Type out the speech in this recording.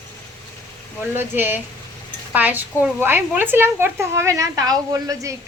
বললো যে পায়েস করব। আমি বলেছিলাম করতে হবে না, তাও বললো যে একটু।